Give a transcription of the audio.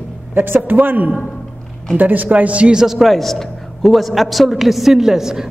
except one, and that is Christ Jesus Christ, who was absolutely sinless.